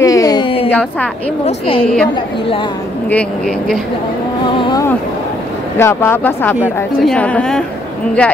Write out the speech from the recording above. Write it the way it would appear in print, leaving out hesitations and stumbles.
Tinggal Saim mungkin. Nggak bilang. Nggih. Ya Allah. Nggak apa-apa, sabar aja, gitu ya. Sabar. Enggak.